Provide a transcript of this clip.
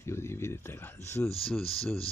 Ljudi, vidite ga. Z, z, z,